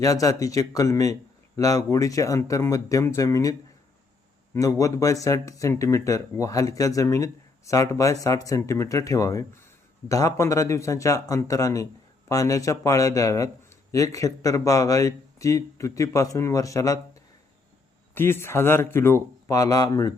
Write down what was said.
या जातीचे कलमे लागवडीचे अंतर मध्यम जमिनीत 90 बाय 60 सेंटीमीटर व हलक्या जमिनीत 60 बाय 60 सेंटीमीटर ठेवावे. 10-15 दिवसांच्या अंतराने पाण्याच्या पाळ्या द्याव्यात. 1 हेक्टर बागायती तुतीपासून वर्षाला 30,000 किलो पाला मिळतो.